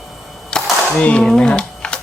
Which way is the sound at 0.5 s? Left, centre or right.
Centre.